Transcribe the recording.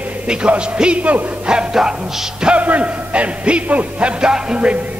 Because people have gotten stubborn and people have gotten